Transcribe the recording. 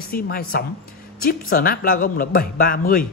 Sim hai sóng, chip Snapdragon là 730.